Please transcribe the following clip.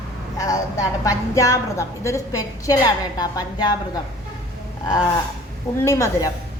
എന്താണ് പഞ്ചാമൃതം, ഇതൊരു സ്പെഷ്യലാണ് കേട്ടോ പഞ്ചാമൃതം. ഉണ്ണിമധുരം.